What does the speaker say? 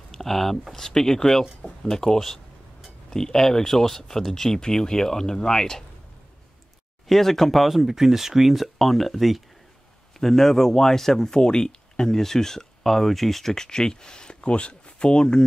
Speaker grill, and of course the air exhaust for the GPU here on the right. Here's a comparison between the screens on the Lenovo Y740 and the ASUS ROG Strix G. Of course, 400.